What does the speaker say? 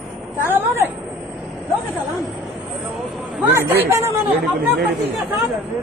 चालान लोगे? लोगे चालान? मास्क नहीं पहना मैंने अपने पति के साथ।